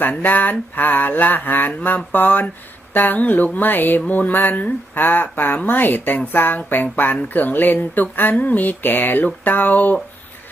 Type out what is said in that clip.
สันดาน ผาละหารมาปอน ตังลูกไม้มูลมัน ผาป่าไม้แต่งสร้างแป๋งปัน เครื่องเล่นตุ๊กอันมีแก่ลูกเต้า